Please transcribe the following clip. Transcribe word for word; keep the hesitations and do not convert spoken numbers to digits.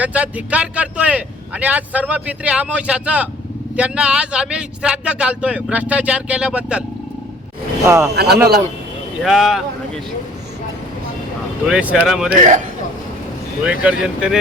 त्यांचा धिक्कार करतोय आणि आज सर्व पित्री अमावस्याचं त्यांना आज आम्ही श्राद्ध घालतोय भ्रष्टाचार केल्याबद्दल. ह्या धुळे शहरामध्ये धुळेकर जनतेने.